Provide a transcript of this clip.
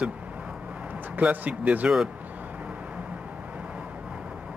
It's a classic dessert.